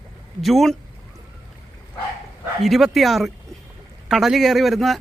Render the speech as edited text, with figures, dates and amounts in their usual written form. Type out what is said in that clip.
June 26 കടൽ കയറി വരുന്ന.